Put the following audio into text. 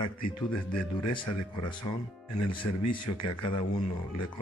Actitudes de dureza de corazón en el servicio que a cada uno le